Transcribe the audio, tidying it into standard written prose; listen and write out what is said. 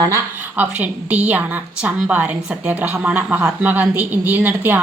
Option D ആണ്, ചമ്പാരൻ സത്യാഗ്രഹമാണ്. മഹാത്മാഗാന്ധി ഇന്ത്യയിൽ നടത്തിയ